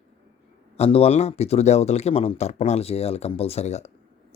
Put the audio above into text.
అందువలన పితృదేవతలకి మనం తర్పణాలు చేయాలి కంపల్సరిగా.